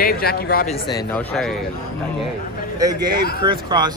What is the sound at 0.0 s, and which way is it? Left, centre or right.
Speech, left.